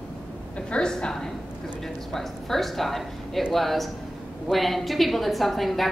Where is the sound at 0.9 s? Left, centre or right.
Centre.